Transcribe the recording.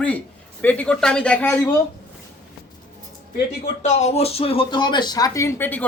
Free. পেটিকোটটা আমি দেখায় দিব। পেটিকোটটা অবশ্যই হতে হবে শার্টিন পেটিকোট।